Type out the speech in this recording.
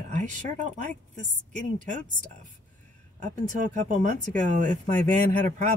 I sure don't like this getting towed stuff. Up until a couple months ago, if my van had a problem,